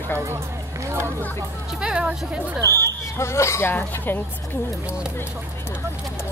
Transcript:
She play very well, she can do the. Yeah, she can spin the ball.